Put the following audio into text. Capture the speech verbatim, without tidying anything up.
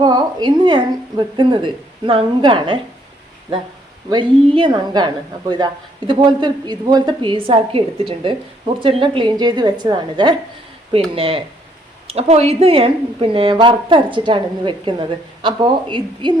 അപ്പോൾ ഇന്ന് ഞാൻ വെക്കുന്നത് നങ്കാണ്. ഇതാ വലിയ നങ്കാണ്. അപ്പോൾ ഇതാ ഇതുപോലത്തെ ഇതുപോലത്തെ പീസാക്കി എടുത്തിട്ടുണ്ട്. മുറിച്ചെല്ലാം ക്ലീൻ ചെയ്ത് വെച്ചതാണിത്. പിന്നെ അപ്പോൾ ഇത് ഞാൻ പിന്നെ വറുത്തരച്ചിട്ടാണ് ഇന്ന് വെക്കുന്നത്. അപ്പോൾ ഈ.